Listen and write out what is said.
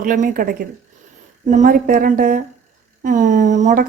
பொருளுமே கிடைக்கிது. இந்த மாதிரி பிரண்டை,.